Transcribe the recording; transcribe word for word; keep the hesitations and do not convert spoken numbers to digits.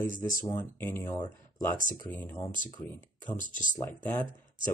Place this one in your lock screen, home screen. Comes just like that. So.